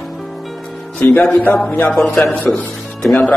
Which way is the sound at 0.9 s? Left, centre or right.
Left.